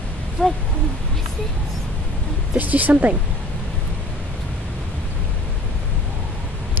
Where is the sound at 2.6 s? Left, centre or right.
Right.